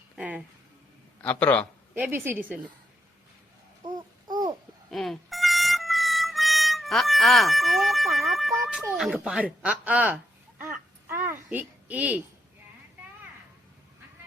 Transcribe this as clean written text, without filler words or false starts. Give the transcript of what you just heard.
ஆ. அப்புறம்? ஏபிசிடி சொல்லு. ஆ. அ ஆ. அங்க பாரு. அ ஆ. இ ஈ.